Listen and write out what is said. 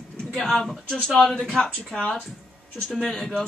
I've just ordered a capture card just a minute ago.